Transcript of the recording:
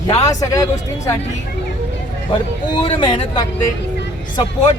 ह्या सगळ्या गोष्टींसाठी भरपूर मेहनत लागते, सपोर्ट.